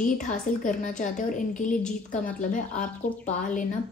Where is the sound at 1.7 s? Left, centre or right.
Centre.